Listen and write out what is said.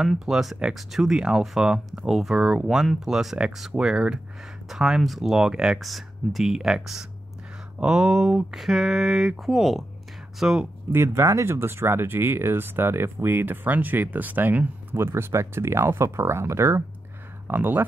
1 plus x to the alpha over 1 plus x squared times log x dx. Okay, cool. So the advantage of the strategy is that if we differentiate this thing with respect to the alpha parameter, on the left